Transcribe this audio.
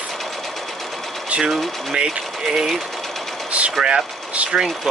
to make a scrap string quilt.